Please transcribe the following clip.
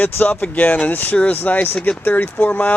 It's up again, and it sure is nice to get 34 miles.